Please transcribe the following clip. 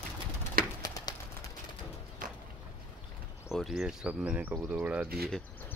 और ये सब मैंने कबूतर उड़ा दिए।